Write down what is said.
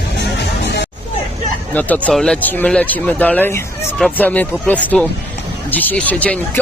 No to co, lecimy, lecimy dalej. Sprawdzamy po prostu dzisiejszy dzień.